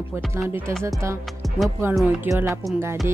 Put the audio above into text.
Pwent lan, de tanzantan, mwen pran longè la pou m gade.